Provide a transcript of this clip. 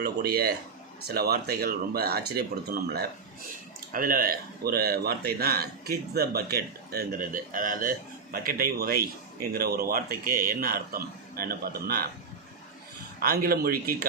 சொல்லக்கூடிய சில வார்த்தைகள் ரொம்ப ஆச்சரியப்படுத்தும் நம்மளை. அதில் ஒரு வார்த்தை தான் கிக் the பக்கெட்டுங்கிறது. அதாவது பக்கெட்டை உதை என்கிற ஒரு வார்த்தைக்கு என்ன அர்த்தம் என்ன பார்த்தோம்னா, ஆங்கில மொழிக்கு.